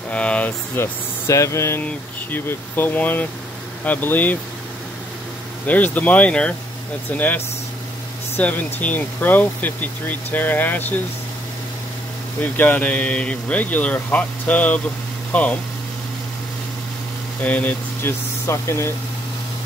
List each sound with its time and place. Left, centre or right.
0.1 s speech: centre
0.7 s speech: left
1.8 s speech: left
5.7 s speech: centre
12.4 s speech: left
17.4 s speech: centre
18.5 s speech: left